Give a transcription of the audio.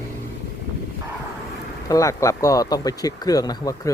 ถ้าลากกลับก็ต้องไปเช็คเครื่องนะว่าเครื่อง